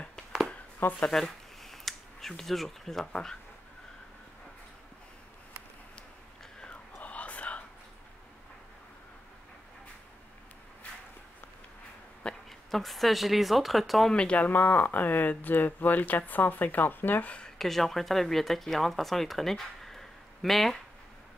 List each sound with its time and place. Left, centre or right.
0.7 s speech: left
1.0 s a sound: centre
3.1 s speech: centre
6.6 s whispering: left
12.4 s speech: centre
14.1 s speech: centre
17.6 s speech: centre